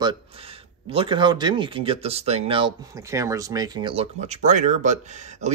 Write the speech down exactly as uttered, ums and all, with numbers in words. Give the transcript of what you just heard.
But look at how dim you can get this thing. Now, the camera's making it look much brighter, but at least